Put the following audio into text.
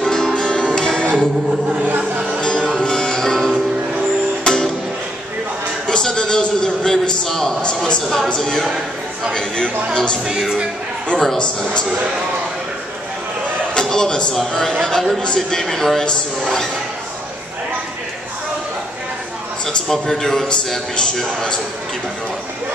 Who said that those were their favorite songs? Someone said that. Was it you? Okay, you. That was for you. And whoever else said it too. I love that song. All right, and I heard you say Damien Rice, so since I'm up here doing sappy shit, might as well keep it going.